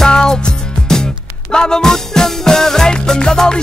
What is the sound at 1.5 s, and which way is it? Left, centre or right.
Music, centre.